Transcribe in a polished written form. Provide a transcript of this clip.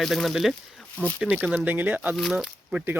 ഇതെന്നുണ്ടെങ്കിൽ മുട്ടി നിൽക്കുന്നുണ്ടെങ്കിൽ അതൊന്ന് വെട്ടി.